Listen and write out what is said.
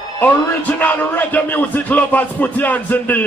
Original reggae music lovers, put your hands in the